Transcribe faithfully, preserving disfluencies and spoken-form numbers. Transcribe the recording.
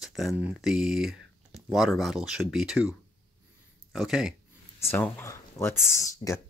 Then the water bottle should be too. Okay, so let's get